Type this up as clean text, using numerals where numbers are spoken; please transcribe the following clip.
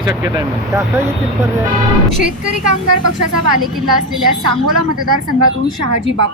शक्यता आहे मग? काका येतील पर्याय. शेतकरी कामगार पक्षाचा बालेकिल्ला असलेल्या सांगोला मतदारसंघातून शहाजी बापू.